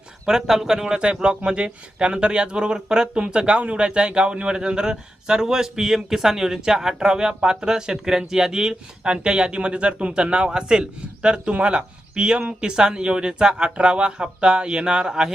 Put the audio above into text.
परत तालुका निवडायचा आहे, ब्लॉक म्हणजे. त्यानंतर याचबरोबर परत तुमचं गाव निवडायचं आहे. गाव निवडल्यानंतर सर्व PM किसान योजनेच्या 18व्या पात्र शेतकऱ्यांची यादी येईल आणि त्या यादीमध्ये जर तुमचं नाव असेल तर तुम्हाला PM किसान योजनेचा 18वा हप्ता येणार आहे.